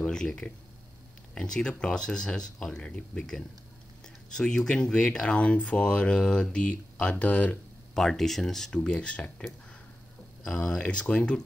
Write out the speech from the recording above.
Double click it and see the process has already begun. So you can wait around for the other partitions to be extracted. It's going to